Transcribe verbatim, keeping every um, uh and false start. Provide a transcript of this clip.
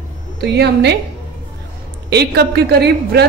तो ये हमने एक कप के करीब व्रत।